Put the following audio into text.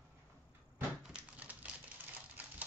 (no speech)